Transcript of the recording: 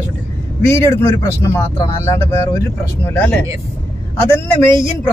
Video എടുക്കുന്ന ഒരു പ്രശ്നം മാത്രമാണ്, അല്ലാണ്ട് വേറെ ഒരു പ്രശ്നമില്ല അല്ലേ? അതന്നെ മെയിൻ.